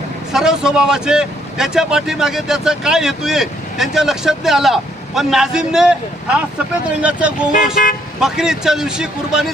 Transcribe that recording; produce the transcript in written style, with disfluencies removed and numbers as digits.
सरळ स्वभावाचे, त्याच्या पाठीमागे त्याचा काय हेतू आहे त्यांच्या लक्षात नाही आला. पण नाझीमने हा सफेद रंगाचा गोवंश बकरी ईदच्या दिवशी कुर्बानी.